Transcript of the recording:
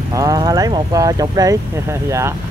Lấy một chục đi. Dạ.